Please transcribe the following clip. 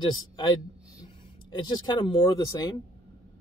It's just kind of more of the same.